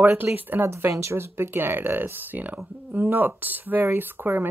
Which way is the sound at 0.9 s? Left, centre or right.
Right.